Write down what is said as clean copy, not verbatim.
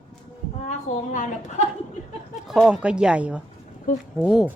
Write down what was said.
ป้าของลานละพัน คลองก็ใหญ่วะโอ้